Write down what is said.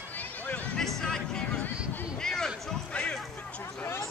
This side, Kieran. Kieran, Toby.